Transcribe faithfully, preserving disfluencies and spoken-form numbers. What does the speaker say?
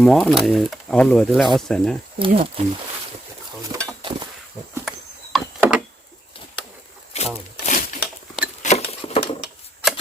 Mó này ó lùa tôi lại ó sển á. Ừ.